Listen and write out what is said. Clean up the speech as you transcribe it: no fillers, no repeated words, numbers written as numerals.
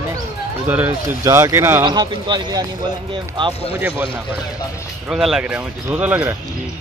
उधर जाके ना हम आप इनको अलविदा नहीं बोलेंगे, आपको मुझे बोलना पड़ेगा। रोज़ा लग रहा है मुझे। रोज़ा लग रहा है जी।